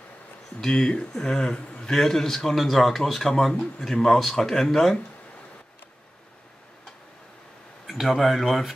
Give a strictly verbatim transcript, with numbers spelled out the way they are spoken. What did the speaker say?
Die äh, Werte des Kondensators kann man mit dem Mausrad ändern. Dabei läuft